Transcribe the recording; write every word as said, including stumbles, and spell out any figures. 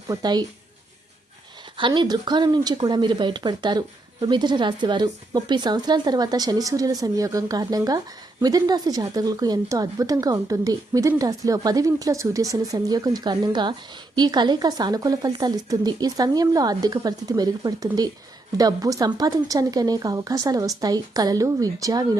పోతాయి. అన్ని దృక్కోణం నుంచి కూడా మీరు బయటపడతారు. మిథున రాశి వారు ముప్పై సంవత్సరాల తర్వాత శని సూర్యుల సంయోగం కారణంగా మిథున రాశి జాతకులకు ఎంతో అద్భుతంగా ఉంటుంది. మిథున రాశిలో పదివింట్లో సూర్యశని సంయోగం కారణంగా ఈ కలయిక సానుకూల ఫలితాలు ఇస్తుంది. ఈ సమయంలో ఆర్థిక పరిస్థితి మెరుగుపడుతుంది. డబ్బు సంపాదించడానికి అనేక అవకాశాలు వస్తాయి. కళలు, విద్య,